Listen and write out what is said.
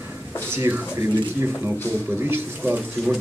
Всіх керівників, науково-педагогічний склад. Сьогодні.